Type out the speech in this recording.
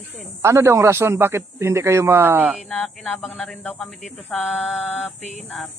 Ano daw ang rason bakit hindi kayo Kasi nakinabang na rin daw kami dito sa PNR.